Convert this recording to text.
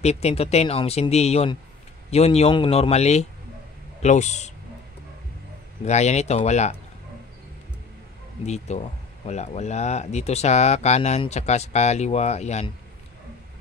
15 to 10 ohms, hindi yun. Yun yung normally close. Gaya nito, wala. Dito, wala, wala. Dito sa kanan tsaka sa kaliwa, yan.